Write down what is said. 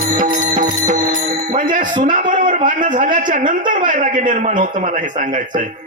म्हणजे सुनाबरोबर भांडणं झाल्याच्या नंतर वैराग्य निर्माण होतं, मला हे सांगायचंय.